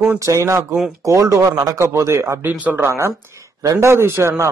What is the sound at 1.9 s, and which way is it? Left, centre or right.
Speech, right.